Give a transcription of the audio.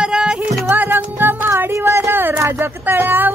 हिरवा रंग माडीवर, राजक तळ्यावर.